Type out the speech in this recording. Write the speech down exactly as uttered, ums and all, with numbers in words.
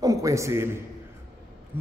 Vamos conhecer ele.